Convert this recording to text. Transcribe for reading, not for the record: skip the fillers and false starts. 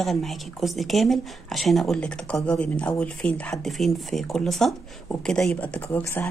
معاكي الجزء كامل عشان اقولك تكرري من أول فين لحد فين في كل سطر، وبكده يبقى التكرار سهل.